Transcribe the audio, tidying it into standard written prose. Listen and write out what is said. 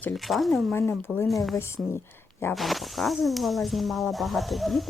Тюльпани в мене були навесні. Я вам показувала, знімала багато відео.